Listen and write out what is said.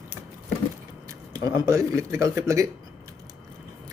Ang lagi, electrical tape lagi.